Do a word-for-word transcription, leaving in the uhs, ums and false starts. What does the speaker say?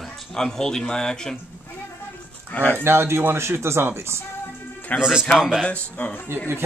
I'm holding my action. All right, now do you want to shoot the zombies? This Can I go to is combat. town with this? Oh. You, you can.